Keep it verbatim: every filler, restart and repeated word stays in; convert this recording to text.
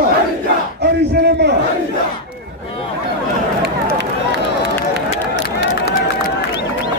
Ari Selema.